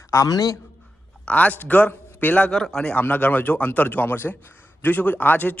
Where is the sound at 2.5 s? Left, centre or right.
Centre.